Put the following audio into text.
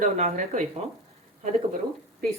Down ஆகிறதுக்கு வைப்போம். அதுக்கப்புறம் பீஸ்.